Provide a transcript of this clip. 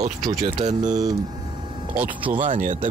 Odczucie, odczuwanie tego.